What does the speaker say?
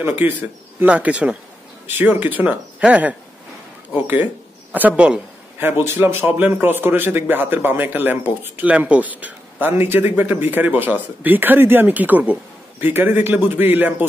কেন, কি হয়েছে? না কিছু না। শিওর কিছু না? হ্যাঁ হ্যাঁ। ওকে। আচ্ছা বল। হ্যাঁ বলছিলাম, সব লেন ক্রস করে এসে দেখবে হাতের বামে একটা lamp post. Lamp post. তার নিচে দেখবে একটা ভিখারি বসা আছে। ভিখারি দিয়ে আমি কি করব? ভিখারি দেখলে বুঝবি এই ল্যাম্প।